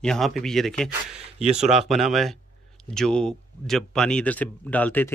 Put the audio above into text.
यहाँ पे भी ये देखें, ये सुराख बना हुआ है, जो जब पानी इधर से डालते थे।